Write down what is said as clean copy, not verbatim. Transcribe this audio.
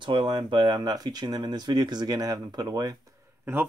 Toyline, but I'm not featuring them in this video because again I have them put away. And hopefully.